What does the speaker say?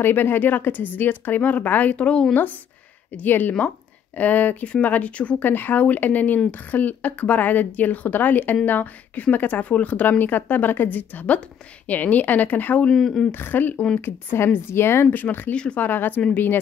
تقريبا هذه راه كتهز ليا تقريبا 4 يطرو ونص ديال الماء. كيف ما غادي تشوفوا كنحاول انني ندخل أكبر عدد ديال الخضرة، لأن كيف ما كتعرفوا الخضرة ملي كطيب راه كتزيد تهبط، يعني أنا كنحاول ندخل ونكدسها مزيان باش ما نخليش الفراغات من بيناتها.